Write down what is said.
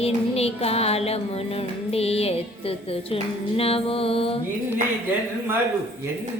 ఇన్ని కాలము నుండి ఎత్తుచున్నవో. ఇన్ని జన్మలు ఎన్ని.